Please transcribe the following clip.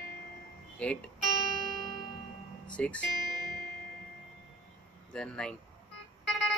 8, 6, then 9.